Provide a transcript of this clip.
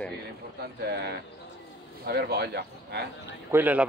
Sì, l'importante è aver voglia, eh? Quella è la